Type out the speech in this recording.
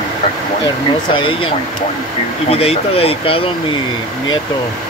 Hermosa ella. Y videíto dedicado a mi nieto.